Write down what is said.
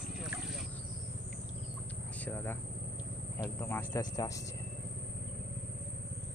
আসছে দাদা, একদম আস্তে আস্তে আসছে।